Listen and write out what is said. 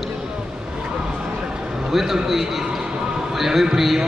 В этом поединке болевой прием.